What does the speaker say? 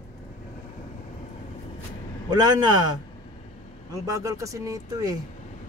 Wala na. Ang bagal kasi nito eh.